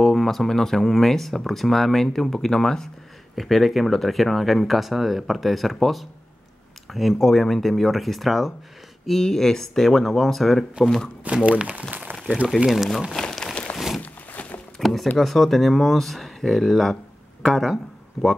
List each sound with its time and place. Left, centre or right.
0.0 s a sound: centre
0.5 s speech: centre
3.3 s speech: centre
6.9 s speech: centre
7.2 s speech: centre
11.4 s speech: right
11.9 s a sound: right
12.6 s speech: centre
13.3 s a sound: centre
13.7 s a sound: centre
14.8 s speech: centre
18.2 s speech: centre